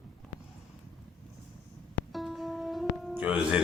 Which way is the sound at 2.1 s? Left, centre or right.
Centre.